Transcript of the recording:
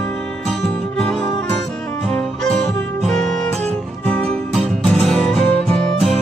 (no speech)